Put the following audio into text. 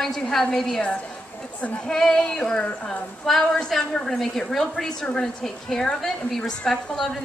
Going to have maybe some hay or flowers down here. We're going to make it real pretty, so we're going to take care of it and be respectful of it.